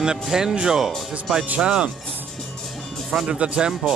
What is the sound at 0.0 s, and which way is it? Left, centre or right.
Speech, right.